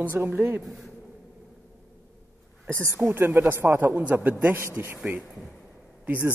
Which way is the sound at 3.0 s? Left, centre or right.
Right.